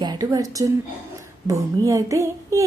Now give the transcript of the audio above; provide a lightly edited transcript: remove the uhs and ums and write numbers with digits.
అడిగాడు అర్జున్. భూమి అయితే.